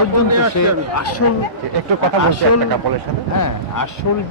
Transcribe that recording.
পর্যন্ত সে আসল একটু কথা বলছি একটা কাপলের সাথে। হ্যাঁ, আসল।